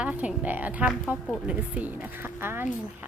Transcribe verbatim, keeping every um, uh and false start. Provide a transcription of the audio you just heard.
ถึงแล้วถ้ำพ่อปู่ฤาษีนะคะนี่นะคะ